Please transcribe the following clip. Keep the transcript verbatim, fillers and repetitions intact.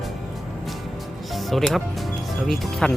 สวัสดีครับ สวัสดีทุกท่าน